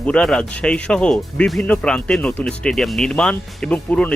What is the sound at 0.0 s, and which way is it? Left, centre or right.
Speech, centre.